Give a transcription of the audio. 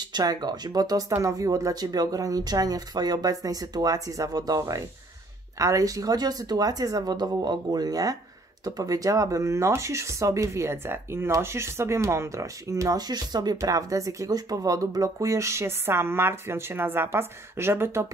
Czegoś, bo to stanowiło dla Ciebie ograniczenie w Twojej obecnej sytuacji zawodowej. Ale jeśli chodzi o sytuację zawodową ogólnie, to powiedziałabym, nosisz w sobie wiedzę i nosisz w sobie mądrość i nosisz w sobie prawdę, z jakiegoś powodu blokujesz się sam, martwiąc się na zapas, żeby to